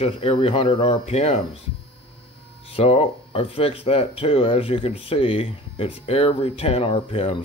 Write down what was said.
Just every 100 RPMs. So I fixed that too. As you can see, it's every 10 RPMs.